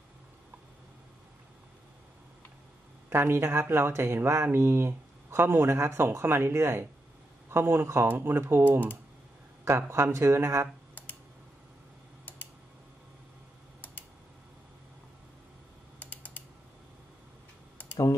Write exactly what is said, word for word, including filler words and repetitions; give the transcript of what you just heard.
ตามนี้นะครับเราจะเห็นว่ามีข้อมูลนะครับส่งเข้ามาเรื่อยๆ ข้อมูลของอุณหภูมิ กับความชื้นนะครับ ตรง